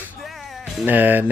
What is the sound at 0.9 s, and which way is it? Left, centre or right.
Speech, right.